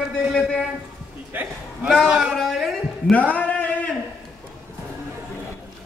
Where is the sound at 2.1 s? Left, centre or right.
Centre.